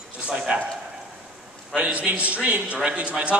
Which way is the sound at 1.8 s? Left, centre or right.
Right.